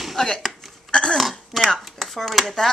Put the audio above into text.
Okay, now before we get that